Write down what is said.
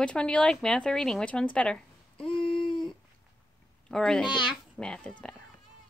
Which one do you like, math or reading? Which one's better? Or are they Math. Math is better.